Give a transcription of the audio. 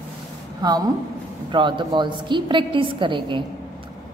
हम draw the balls की practice करेंगे।